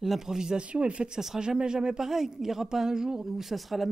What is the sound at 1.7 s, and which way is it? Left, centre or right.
Speech, centre.